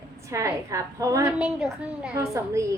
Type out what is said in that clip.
ใช่ครับ เพราะว่า มันอยู่ข้างใน พ่อสำลี